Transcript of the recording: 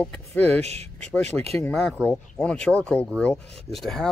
Fish, especially king mackerel, on a charcoal grill is to have